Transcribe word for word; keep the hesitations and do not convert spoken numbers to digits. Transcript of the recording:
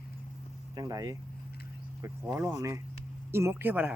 จังได ไปขอร้องแหน่ อีหมกเทวดา